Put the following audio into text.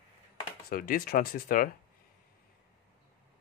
So this transistor